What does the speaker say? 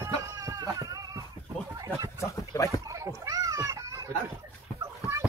5, 3, 4, 5, 6, 7, 8.